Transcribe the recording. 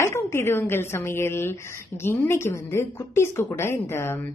Welcome to இது உங்கள் சமையல். இன்னைக்கு வந்து குட்டீஸ்க்கு கூட இந்த